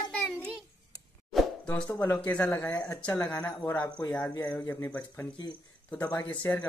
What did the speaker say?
दोस्तों ब्लॉग कैसा लगा है? अच्छा लगा ना? और आपको याद भी आई होगी अपने बचपन की, तो दबा के शेयर कर।